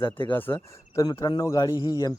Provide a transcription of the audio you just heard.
जाते का असं. तर मित्रांनो, गाडी ही एम.